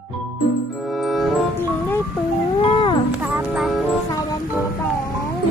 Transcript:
จริงด้วยปื้อปลาปลาไฟดันไปแล้ว